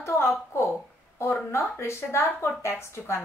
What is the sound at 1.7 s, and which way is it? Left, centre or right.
A woman's voice, left.